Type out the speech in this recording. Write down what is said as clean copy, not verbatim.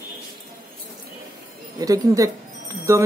এটা কিন্তু একদম।